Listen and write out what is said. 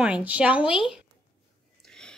Shall we?